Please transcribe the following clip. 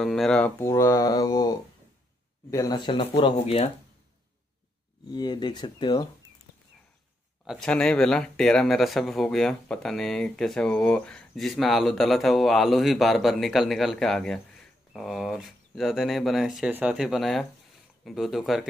मेरा पूरा वो बेलना सेलना पूरा हो गया, ये देख सकते हो। अच्छा नहीं बेला, टेरा मेरा सब हो गया, पता नहीं कैसे वो जिसमें आलू डाला था वो आलू ही बार बार निकल निकल के आ गया। और ज़्यादा नहीं बनाया, 6-7 ही बनाया, दो दो करके।